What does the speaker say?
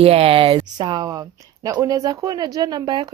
Yes. Sawa. Na unaweza kuwa unajua namba yako.